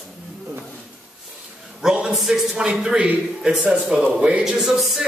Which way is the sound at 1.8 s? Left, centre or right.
Centre.